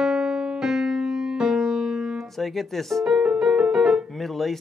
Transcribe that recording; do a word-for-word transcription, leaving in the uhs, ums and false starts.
So you get this Middle East.